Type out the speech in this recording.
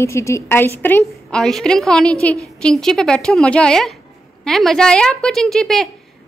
थी जी ice cream, ice cream खानी थी। चिंची पे बैठे हो, मजा आया है? मजा आया आपको चिंची पे?